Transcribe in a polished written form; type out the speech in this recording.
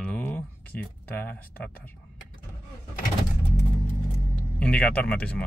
Lalu kita starter. Indikator mati semua.